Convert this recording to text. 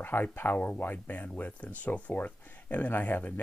High power, wide bandwidth, and so forth. And then I have a